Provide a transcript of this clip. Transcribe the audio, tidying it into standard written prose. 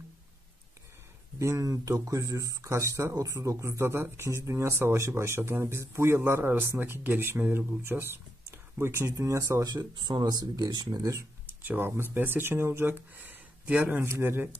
1900 kaçta? 39'da da İkinci Dünya Savaşı başladı. Yani biz bu yıllar arasındaki gelişmeleri bulacağız. Bu İkinci Dünya Savaşı sonrası bir gelişmedir. Cevabımız B seçeneği olacak. Diğer öncüleri